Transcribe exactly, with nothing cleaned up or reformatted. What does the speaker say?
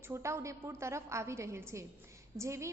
છોટાઉદેપુર તરફ આવી રહેલ છે. જેવી.